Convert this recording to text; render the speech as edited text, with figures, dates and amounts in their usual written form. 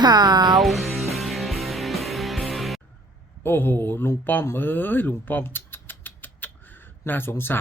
ข่าว โอ้โห ลุงป้อมเอ้ยลุงป้อม น่าสงสาร